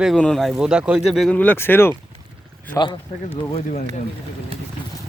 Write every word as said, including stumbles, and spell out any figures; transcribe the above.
বেগুনও নাই বোদা কই যে বেগুনগুলো সেরো। থেকে জবই দিবান।